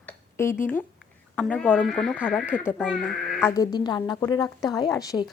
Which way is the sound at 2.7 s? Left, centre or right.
Centre.